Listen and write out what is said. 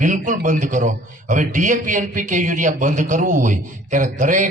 બિલકુલ બંધ કરો. હવે DAP, NPK, urea બંધ કરવું હોય ત્યારે દરેક